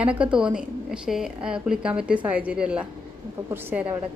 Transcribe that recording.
തോന്നി, പക്ഷേ കുളിക്കാൻ പറ്റിയ സാഹചര്യമല്ല. അപ്പോൾ കുറച്ച് നേരം അവിടെ.